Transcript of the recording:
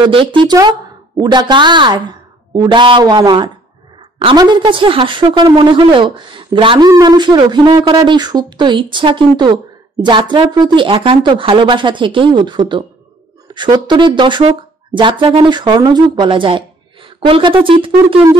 দেখতিচ উডা কার, উডাও আমার। আমাদের কাছে হাস্যকর মনে হলেও গ্রামীণ মানুষের অভিনয় করার এই সুপ্ত ইচ্ছা কিন্তু যাত্রার প্রতি একান্ত ভালোবাসা থেকেই উদ্ভূত। 70-এর দশক যাত্রাগানের স্বর্ণযুগ বলা যায়। কলকাতা চিতপুর কেন্দ্রীয়।